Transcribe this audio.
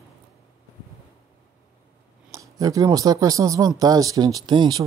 Eu queria mostrar quais são as vantagens que a gente tem. Deixa eu